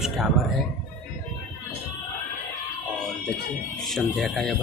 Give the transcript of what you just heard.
Tower है। और देखिए संध्या का यह।